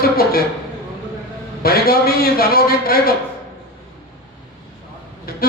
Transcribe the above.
Put there. Bigamy is allowed in tribals.